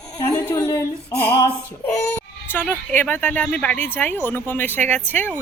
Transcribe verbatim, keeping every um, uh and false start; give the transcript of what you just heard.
কেন চলে এলে? আচ্ছা। চলো এবার তাহলে আমি বাড়ি যাই, অনুপম এসে গেছে।